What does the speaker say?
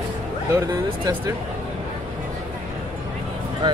Load it in this tester. All right.